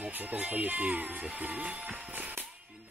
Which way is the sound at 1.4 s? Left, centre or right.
Right.